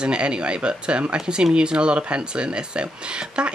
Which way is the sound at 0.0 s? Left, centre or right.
Right.